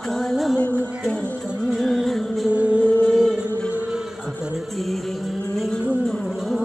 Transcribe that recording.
കാലമെത്ര കണ്ടു അവർ തിരിഞ്ഞെങ്ങും.